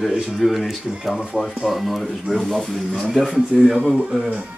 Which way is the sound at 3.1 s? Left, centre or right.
Centre.